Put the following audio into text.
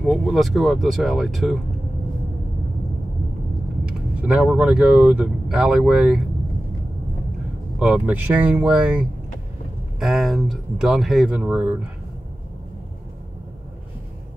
Well, let's go up this alley too. So now we're going to go the alleyway of McShane Way and Dunhaven Road.